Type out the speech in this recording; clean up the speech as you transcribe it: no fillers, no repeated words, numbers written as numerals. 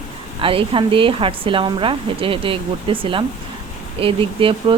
আর এখান দিয়ে হাঁটছিলাম আমরা, হেঁটে হেঁটে ঘুরতেছিলাম। এদিক দিয়ে।